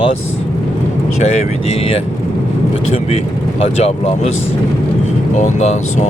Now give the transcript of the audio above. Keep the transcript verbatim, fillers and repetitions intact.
Az şey diniye bütün bir hacı ablamız. Ondan sonra.